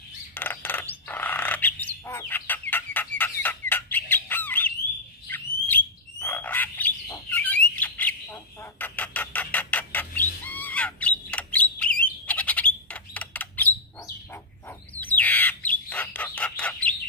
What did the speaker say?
(no speech)